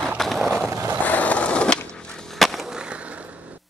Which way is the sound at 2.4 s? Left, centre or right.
Centre.